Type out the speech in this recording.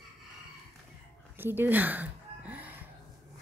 ขี้ดื้อ